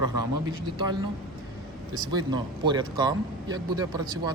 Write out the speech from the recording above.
Програма більш детально. Тобто видно по рядкам, як буде працювати.